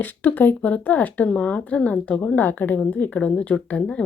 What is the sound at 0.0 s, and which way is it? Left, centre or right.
A woman's voice, left.